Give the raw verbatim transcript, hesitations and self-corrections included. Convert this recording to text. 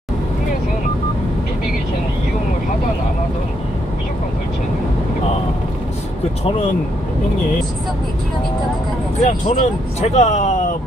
헬멧은 내비게이션 이용을 하던 안 하던 무조건 설치해야 돼요. 아, 그 저는 형님 시속 백 킬로미터 구간 그냥 저는 제가.